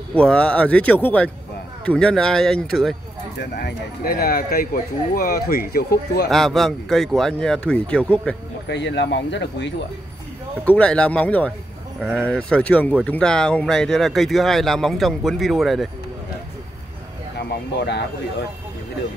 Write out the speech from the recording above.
Của ở dưới Triều Khúc anh. Vâng. Chủ nhân là ai anh Sự ơi? Chủ nhân là ai nhỉ? Đây là cây của chú Thủy Triều Khúc chú ạ. À vâng, cây của anh Thủy Triều Khúc này. Một cây hiên lá móng rất là quý chú ạ. Cũng lại lá móng rồi. À, sở trường của chúng ta hôm nay thế là cây thứ hai lá móng trong cuốn video này này. Lá móng bò đá quý vị ơi, những cái đường.